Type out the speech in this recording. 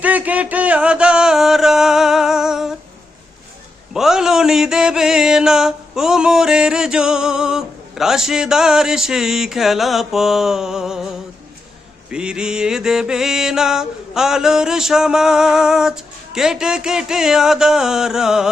কেটে আদারা বলনি দেবে না ওমরের যোগ, রাশেদার সেই খেলা পথ ফিরিয়ে দেবে না আলোর সমাজ, কেটে কেটে আদারা।